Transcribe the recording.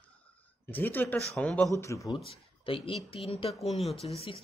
যেহেতু একটা সমবাহু ত্রিভুজ, তাই এই তিনটা কোণই হচ্ছে যে 60।